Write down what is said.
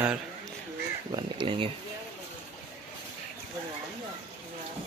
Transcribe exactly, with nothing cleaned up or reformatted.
यार, बाद निकलेंगे।